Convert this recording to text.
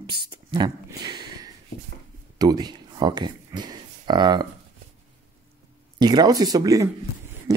Pst, ne. Tudi, ok. Igralci so bili,